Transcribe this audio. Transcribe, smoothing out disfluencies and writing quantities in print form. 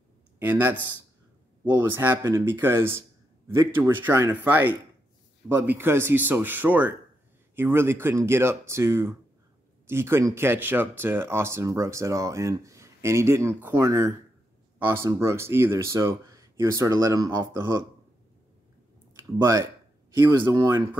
And that's what was happening because Victor was trying to fight, but because he's so short, he really couldn't get up to, he couldn't catch up to Austin Brooks at all. And he didn't corner Austin Brooks either. So he was sort of let him off the hook. But he was the one